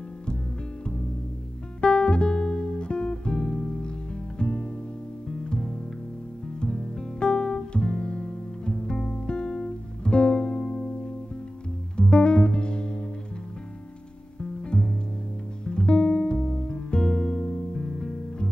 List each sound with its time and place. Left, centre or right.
1.8 s guitar: left
4.4 s music: left
6.6 s guitar: left
12.0 s music: left
14.4 s music: left